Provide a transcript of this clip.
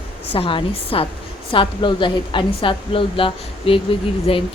6 आणि 7, 7 ब्लाऊज आहेत आणि 7 ब्लाऊजला वेगवेगळी डिझाईन.